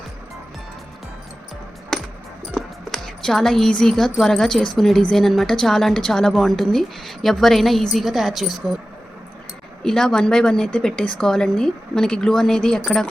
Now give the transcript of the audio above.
చాలా ఈజీగా త్వరగా చేసుకునే డిజైన్ అనమాట. చాలా అంటే చాలా బాగుంటుంది, ఎవరైనా ఈజీగా తయారు చేసుకోవచ్చు. ఇలా 1 by 1 అయితే పెట్టేసుకోవాలండి. మనకి గ్లూ అనేది ఎక్కడ